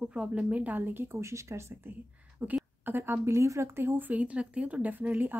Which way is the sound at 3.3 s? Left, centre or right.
Right.